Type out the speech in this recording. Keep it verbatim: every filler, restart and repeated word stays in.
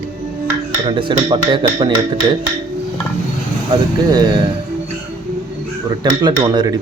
ரெண்டு சைடும் பட்டையாக கட் பண்ணி எடுத்துகிட்டு அதுக்கு ஒரு டெம்ப்ளேட் ஒன்று ரெடி.